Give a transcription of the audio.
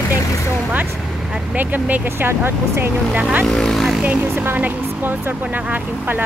Thank you so much. At mega mega shout out po sa inyong lahat. At thank you sa mga naging sponsor po ng aking palaro.